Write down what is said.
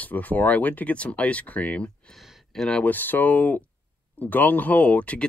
Before I went to get some ice cream, and I was so gung-ho to get